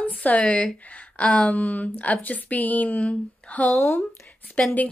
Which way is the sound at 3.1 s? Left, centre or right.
Left.